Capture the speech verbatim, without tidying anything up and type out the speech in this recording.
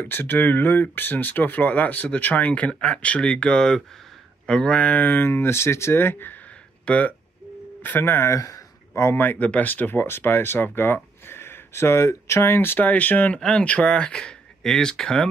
To do loops and stuff like that so the train can actually go around the city. But for now, I'll make the best of what space I've got. So train station and track is complete.